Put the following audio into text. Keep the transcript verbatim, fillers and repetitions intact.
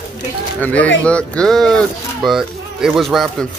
And they look good, but it was wrapped in